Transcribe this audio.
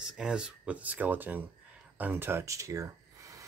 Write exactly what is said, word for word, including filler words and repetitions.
As with the skeleton untouched here.